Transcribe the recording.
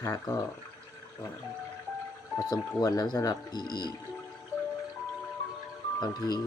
คาก็ พอสมควรนะสำหรับ EE บางที